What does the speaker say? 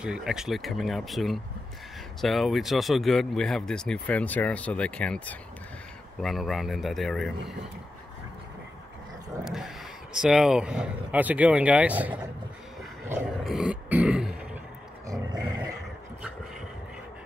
Actually coming up soon. So it's also good we have this new fence here so they can't run around in that area. So how's it going, guys?